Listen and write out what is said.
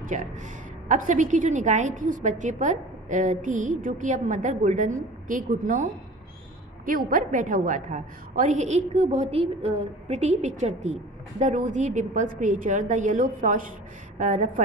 अब सभी की जो निगाहें थी उस बच्चे पर थी जो कि अब मदर गोल्डन के घुटनों के ऊपर बैठा हुआ था और ये एक बहुत ही प्रिटी पिक्चर थी। The rosy dimples creature, the yellow flush ruffle।